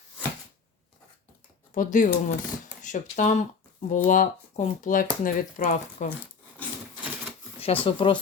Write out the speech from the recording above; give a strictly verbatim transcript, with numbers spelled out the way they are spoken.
Подивимось, щоб там була комплектна відправка. Зараз ви просто.